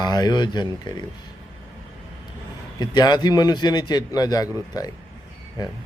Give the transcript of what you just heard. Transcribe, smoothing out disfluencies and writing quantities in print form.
આયોજન કર્યું છે કે ત્યાંથી મનુષ્યની ચેતના જાગૃત થાય એમ.